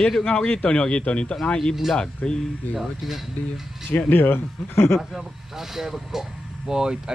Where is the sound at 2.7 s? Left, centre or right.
Centre.